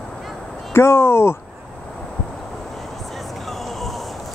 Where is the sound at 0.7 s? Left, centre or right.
Left.